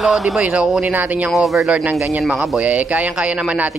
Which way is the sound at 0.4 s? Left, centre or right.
Centre.